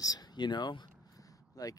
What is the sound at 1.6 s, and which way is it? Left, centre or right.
Speech, left.